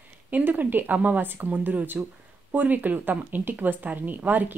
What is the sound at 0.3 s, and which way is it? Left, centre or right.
A woman's voice, right.